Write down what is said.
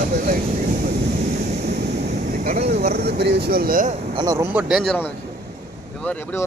எல்லாம் இடிச்சுக்கிட்டு பாரு. இந்த கடல் வர்றது பெரிய விஷயம் இல்லை, ஆனால் ரொம்ப டேஞ்சரான விஷயம். இவர் எப்படி.